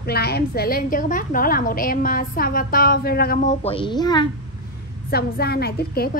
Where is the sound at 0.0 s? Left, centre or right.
Left; by 4.3 s centre.